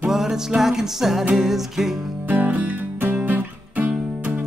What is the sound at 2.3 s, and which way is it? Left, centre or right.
Music, right.